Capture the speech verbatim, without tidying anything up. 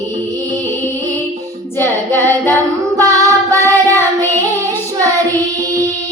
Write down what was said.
Jagadamba Parameshwari.